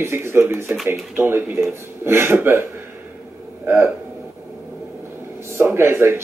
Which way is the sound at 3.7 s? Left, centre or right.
Right.